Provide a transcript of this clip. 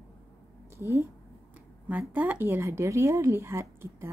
Okey. Mata ialah deria lihat kita.